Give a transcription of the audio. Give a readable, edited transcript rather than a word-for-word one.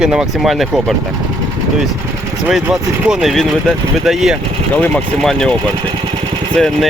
На максимальних обертах. Тобто свої 20 коней він видає, коли максимальні оберти. Це не